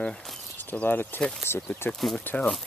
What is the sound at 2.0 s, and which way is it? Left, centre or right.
Speech, centre.